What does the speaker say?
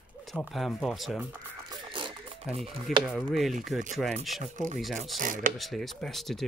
Top and bottom, and you can give it a really good drench. I've bought these outside, obviously it's best to do